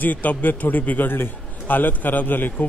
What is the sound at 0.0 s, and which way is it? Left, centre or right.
A man's voice, left.